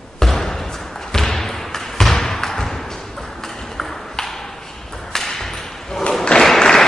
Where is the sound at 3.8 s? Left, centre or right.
Centre.